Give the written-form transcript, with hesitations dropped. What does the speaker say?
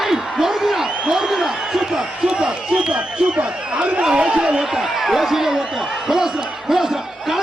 நொறுக்குடா நொறுக்குடா. Super super super super. அருமையா ஓசியில ஓட்ட, ஓசியில ஓட்ட. குலோஸ்ரா குலோஸ்ரா.